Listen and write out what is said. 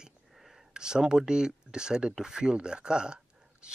Somebody decided to fuel their car.